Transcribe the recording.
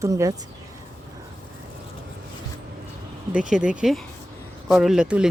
নতুন গাছ দেখে দেখে করলা তুলে।